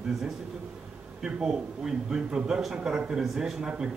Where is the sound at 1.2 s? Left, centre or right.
Centre.